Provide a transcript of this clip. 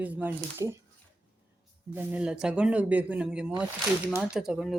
Use ಮಾಡಲಿಕ್ಕೆ. ಇದನ್ನೆಲ್ಲ ತಗೊಂಡೋಗಬೇಕು. ನಮಗೆ 30 ಕೆಜಿ ಮಾತ್ರ ತಗೊಂಡು.